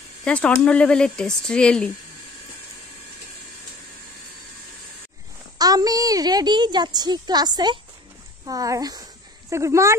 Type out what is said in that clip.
Just অন্য লেভেলের test really. আমি রেডি, যাচ্ছি ক্লাসে। আর গুড মর্নিং।